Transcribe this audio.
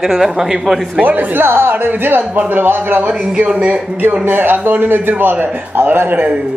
வாங்கி போலீஸ்லாம் அப்படியே விஜயகாந்த் படத்துல வாங்குற மாதிரி இங்கே ஒண்ணு, இங்கே ஒண்ணு, அங்க ஒண்ணுன்னு வச்சிருப்பாங்க. அதெல்லாம் கிடையாது.